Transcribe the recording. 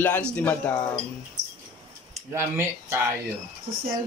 Lunch ni Madam. Lami tayo. Social.